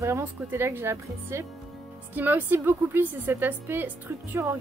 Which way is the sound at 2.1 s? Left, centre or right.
Right.